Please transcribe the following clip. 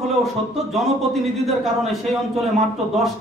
হলেও সত্য, জনপ্রতিনিধিদের কারণে সেই অঞ্চলে মাত্র 10